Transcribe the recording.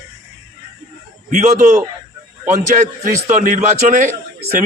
বিগত পঞ্চায়েত ত্রিস্তর নির্বাচনে।